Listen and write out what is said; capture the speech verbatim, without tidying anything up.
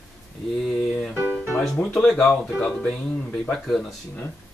E, mas muito legal, um teclado bem, bem bacana assim, né?